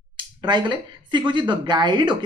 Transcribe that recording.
Try କଲେ। ସେ କହୁଛି ଦ ଗାଇଡ୍, ଓକେ।